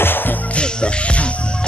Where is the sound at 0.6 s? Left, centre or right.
Left.